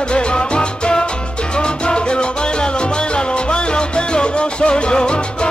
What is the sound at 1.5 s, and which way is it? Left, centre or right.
Music, left.